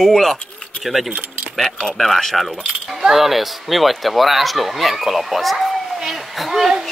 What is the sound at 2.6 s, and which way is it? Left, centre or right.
Speech, centre.